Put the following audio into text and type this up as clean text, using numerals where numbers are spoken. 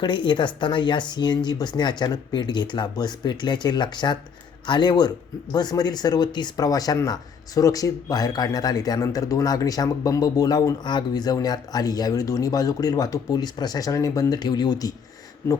कडे येत असताना या CNG बसने अचानक पेट घेतला. बस पेटल्याचे लक्षात आल्यावर बसमधील सर्व 30 प्रवाशांना सुरक्षित बाहेर काढण्यात आले. त्यानंतर दोन अग्निशामक बंब बोलावून आग विझवण्यात आली. यावेळी दोन्ही बाजूकडील वाहतूक पोलीस प्रशासनाने बंद ठेवली होती.